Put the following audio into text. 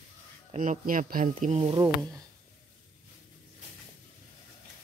Kenopnya Bantimurung.